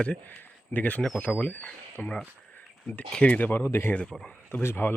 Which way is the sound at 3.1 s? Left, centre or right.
Left.